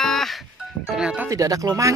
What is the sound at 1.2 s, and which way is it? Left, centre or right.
Speech, right.